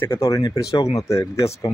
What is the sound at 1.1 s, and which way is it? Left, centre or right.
Speech, left.